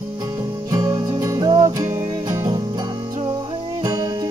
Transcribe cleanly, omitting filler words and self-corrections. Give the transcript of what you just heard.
यो जिन्दगी मात्र होइन।